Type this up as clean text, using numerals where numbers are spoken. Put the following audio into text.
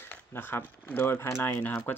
นะครับ โดยภายในนะครับก็